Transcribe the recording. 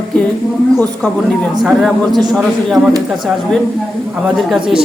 খোঁজ খবর নেবেন। স্যারেরা বলছে সরাসরি আমাদের কাছে আসবেন, আমাদের কাছে এসে।